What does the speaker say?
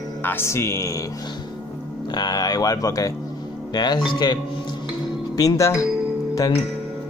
Así. Ah, igual, porque la verdad es que pinta tan.